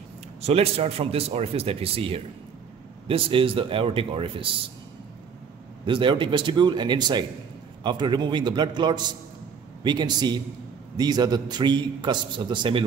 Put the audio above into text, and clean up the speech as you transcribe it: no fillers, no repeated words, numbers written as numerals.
So let's start from this orifice that we see here. This is the aortic orifice. This is the aortic vestibule, and inside, after removing the blood clots, we can see these are the three cusps of the semilunar.